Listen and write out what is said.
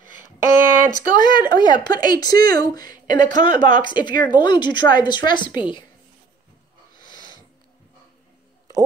And go ahead, oh yeah, put a 2 in the comment box if you're going to try this recipe.